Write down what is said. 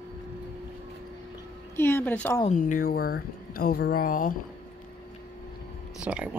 Yeah, but it's all newer overall. So I will.